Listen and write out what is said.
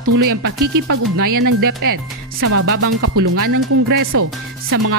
Tuloy ang pakikipag-ugnayan ng DepEd sa mababang kapulungan ng Kongreso sa mga